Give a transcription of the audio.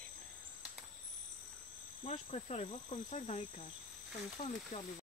Moi, je préfère les voir comme ça que dans les cages. Ça me fend le cœur de les voir.